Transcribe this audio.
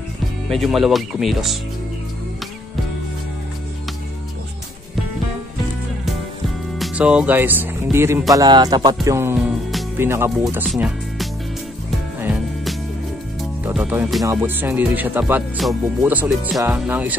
Medyo maluwag kumilos. So guys, hindi rin pala tapat yung pinakabutas niya. Ayan. Ito yung pinakabutas niya, hindi rin siya tapat. So bubutas ulit siya ng isa.